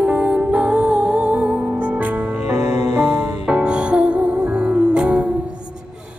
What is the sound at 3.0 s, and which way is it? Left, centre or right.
Music, right.